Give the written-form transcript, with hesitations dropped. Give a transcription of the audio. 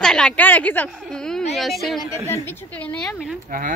Hasta la cara aquí está. Así. El bicho que viene allá, mira. Ajá.